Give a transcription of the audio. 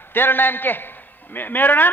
तेरो नाम के? मेरो नाम?